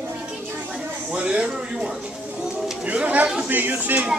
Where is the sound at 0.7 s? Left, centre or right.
Right.